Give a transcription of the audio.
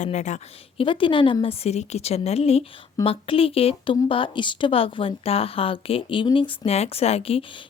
ಕನ್ನಡ. ಇವತ್ತಿನ ನಮ್ಮ ಸಿರಿ ಕಿಚನ್ನಲ್ಲಿ ಮಕ್ಕಳಿಗೆ ತುಂಬ ಇಷ್ಟವಾಗುವಂಥ ಹಾಗೆ ಈವ್ನಿಂಗ್ ಸ್ನ್ಯಾಕ್ಸ್ ಆಗಿ.